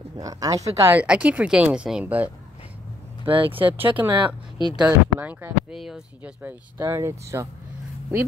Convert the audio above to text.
I forgot. I keep forgetting his name, but except check him out. He does Minecraft videos. He just barely started, so.